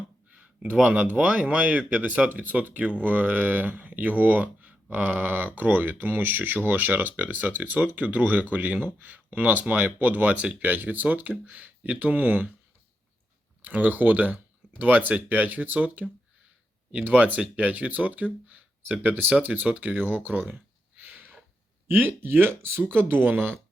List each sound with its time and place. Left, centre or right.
0.3 s speech: right
13.6 s speech: right
20.0 s a sound: right
21.8 s speech: right